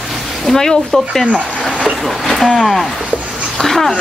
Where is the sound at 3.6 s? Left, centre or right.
Centre.